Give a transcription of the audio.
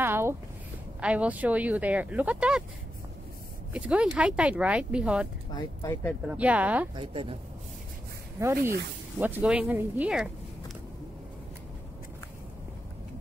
Now, I will show you there. Look at that. It's going high tide, right, Bihot? High tide pala. Yeah. High tide, huh? Rody, what's going on here?